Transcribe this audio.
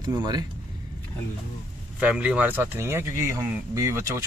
हमारे hello. Family हमारे साथ नहीं है क्योंकि हम बीवी बच्चों को।